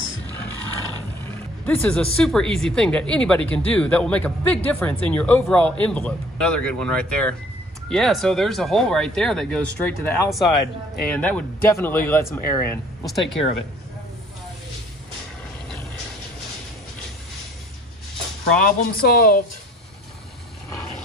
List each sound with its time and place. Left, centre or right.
1.7 s speech: centre
18.6 s speech: left